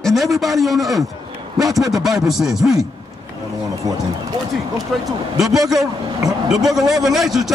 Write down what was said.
And everybody on the earth. Watch what the Bible says. Read. 1 1 14. 14. Go straight to it. The book of Revelation,